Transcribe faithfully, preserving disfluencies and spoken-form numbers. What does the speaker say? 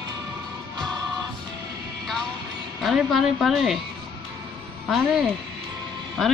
Pare, pare, pare. Pare. Pare.